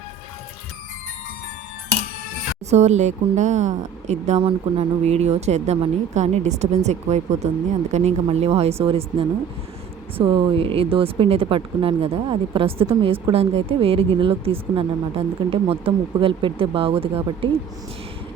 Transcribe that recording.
Voice over లేకుండా ఇద్దామనుకున్నాను, video చేద్దామని, కానీ డిస్టర్బెన్స్ ఎక్కువైపోతుంది, అందుకని ఇంకా మళ్ళీ వాయిస్ ఓవర్ ఇస్తున్నాను. సో ఈ దోసపిండి అయితే పట్టుకున్నాను కదా, అది ప్రస్తుతం వేసుకోవడానికి అయితే వేరే గిన్నెలోకి తీసుకున్నాను అనమాట. ఎందుకంటే మొత్తం ఉప్పు కలిపి పెడితే బాగోదు కాబట్టి.